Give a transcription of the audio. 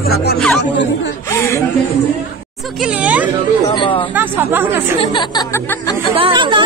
Sukili? Tam sapa huna.